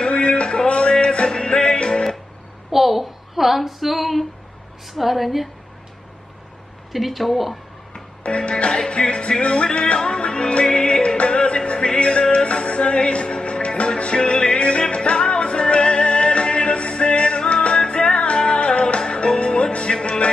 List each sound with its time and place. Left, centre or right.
0.1 s a sound: left
0.7 s music: left
2.7 s female singing: centre
4.9 s speech: centre
6.9 s speech: centre
8.2 s music: left